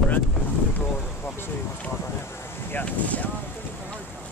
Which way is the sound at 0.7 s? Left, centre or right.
Left.